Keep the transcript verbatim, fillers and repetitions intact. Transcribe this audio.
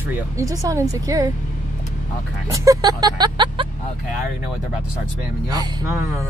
For you. You just sound insecure. Okay. Okay. Okay, I already know what they're about to start spamming. Yup. No, no, no, no.